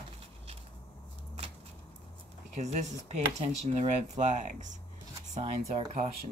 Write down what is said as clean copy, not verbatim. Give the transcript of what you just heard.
Because this is pay attention to the red flags. Signs are caution.